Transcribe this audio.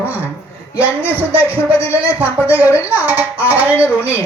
यांनी सुद्धा 100 रुपये दिलेले सांप्रदायिक गौरींना आभार आणि ऋणी.